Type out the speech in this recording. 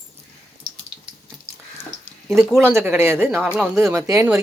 இது கூழாஞ்சக்கை கிடையாது. நார்மலாக வந்து நம்ம தேன்.